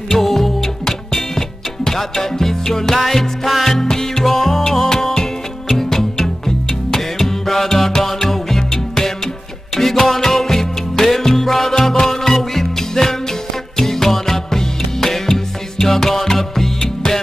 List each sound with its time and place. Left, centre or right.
0.1 s music: centre
0.8 s music: centre
3.8 s music: centre
4.2 s music: centre